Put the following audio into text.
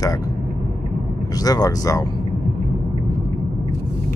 Так. ЖД вокзал.